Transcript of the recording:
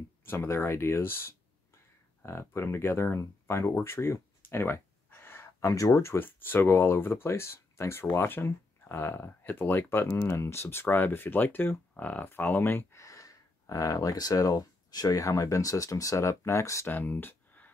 Some of their ideas, put them together and find what works for you. Anyway, I'm George with SOGO All Over the Place. Thanks for watching. Hit the like button and subscribe if you'd like to. Follow me. Like I said, I'll show you how my bin system's set up next, and